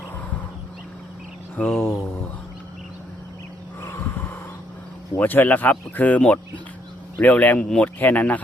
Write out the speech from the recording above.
โอ้ หัวเชิญแล้วครับ คือหมด เรี่ยวแรงหมดแค่นั้นนะ